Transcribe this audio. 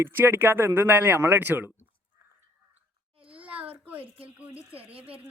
തിരിച്ചു കടിക്കാത്ത എന്തെന്നായാലും നമ്മളടിച്ചോളൂ. എല്ലാവർക്കും ഒരിക്കൽ കൂടി ചെറിയ പെരുന്നാൾ.